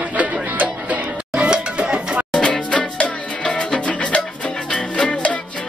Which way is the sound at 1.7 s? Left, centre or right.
Right.